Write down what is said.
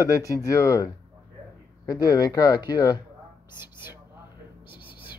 Dentinho de ouro. Cadê? Vem cá, aqui, ó.